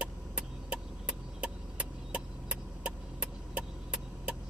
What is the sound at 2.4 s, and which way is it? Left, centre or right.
Vehicle, centre.